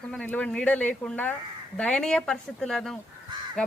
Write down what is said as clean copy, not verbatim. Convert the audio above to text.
నిలువ నీడ లేకుండా దయనీయ పరిస్థితులను.